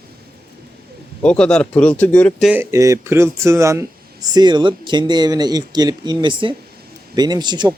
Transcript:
O kadar pırıltı görüp de pırıltıdan sıyrılıp kendi evine ilk gelip inmesi benim için çok